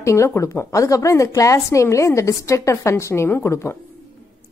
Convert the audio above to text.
கொடுப்போம். அதுக்கப்புறம் இந்த கிளாஸ் நேம்ல இந்த டிஸ்ட்ரக்டர் ஃபங்க்ஷன் நேமும் கொடுப்போம்.